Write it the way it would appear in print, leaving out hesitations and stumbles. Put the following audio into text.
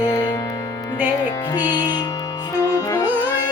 দেখি শুধু।